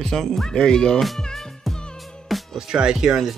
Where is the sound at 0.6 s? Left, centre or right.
Centre.